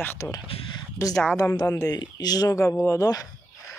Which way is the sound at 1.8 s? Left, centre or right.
Left.